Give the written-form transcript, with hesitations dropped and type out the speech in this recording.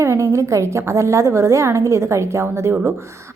വേണമെങ്കിലും കഴിക്കാം. അതല്ലാതെ വെറുതെ ആണെങ്കിൽ ഇത് കഴിക്കാവുന്നതേ ഉള്ളൂ.